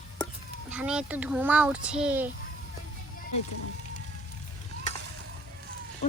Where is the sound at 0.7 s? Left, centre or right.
Centre.